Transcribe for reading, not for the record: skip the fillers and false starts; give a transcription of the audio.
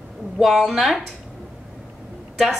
Walnut,